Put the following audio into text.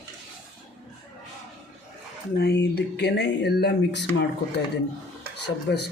ನಾ ಇದಕ್ಕೇ ಎಲ್ಲ ಮಿಕ್ಸ್ ಮಾಡ್ಕೊತಾ ಇದ್ದೀನಿ. ಸಬ್ಬಸಿಗೆ.